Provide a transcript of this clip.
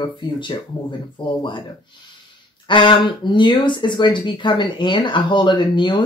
Future moving forward. News is going to be coming in, a whole lot of news.